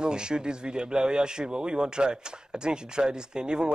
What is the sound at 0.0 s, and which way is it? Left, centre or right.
Speech, right.